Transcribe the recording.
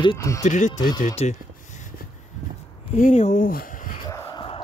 Anywho.